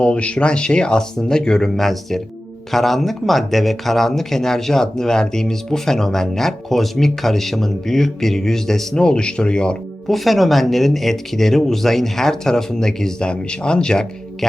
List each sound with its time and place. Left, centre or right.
0.0 s speech: left
10.1 s speech: centre